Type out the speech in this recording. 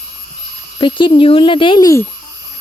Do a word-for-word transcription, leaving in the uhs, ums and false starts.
ไปกินอยูนละเด้ลี่.